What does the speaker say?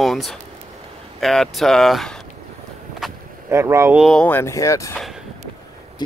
At Raul and hit.